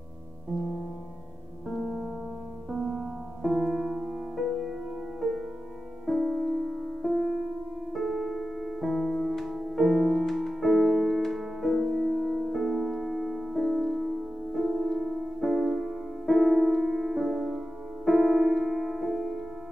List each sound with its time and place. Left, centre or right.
1.7 s music: centre
2.7 s music: centre
6.0 s music: centre